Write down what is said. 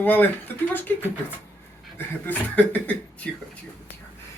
Та ти важкий капець. Тихо, тихо, тихо.